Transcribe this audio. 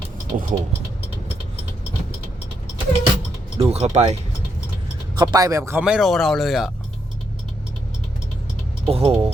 โอ้โห ดูเขาไป เขาไปแบบเขาไม่รอเราเลยอ่ะ โอ้โห